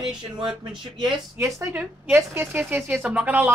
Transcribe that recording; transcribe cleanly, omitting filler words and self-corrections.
Finish and workmanship. Yes, yes, they do. Yes, yes, yes, yes, yes. I'm not going to lie.